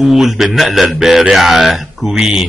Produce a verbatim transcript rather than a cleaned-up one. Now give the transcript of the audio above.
بالنقلة البارعة queen.